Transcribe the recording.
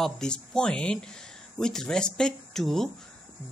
Of this point with respect to.